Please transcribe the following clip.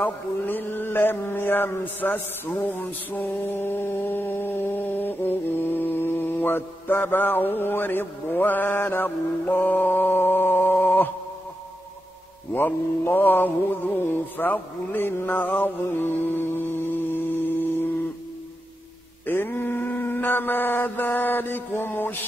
فَضْلٍ لَّمْ يَمْسَسْهُمْ سُوءٌ وَاتَّبَعُوا رِضْوَانَ اللَّهِ ۗ وَاللَّهُ ذُو فَضْلٍ عَظِيمٍ. إِنَّمَا ذَٰلِكُمُ.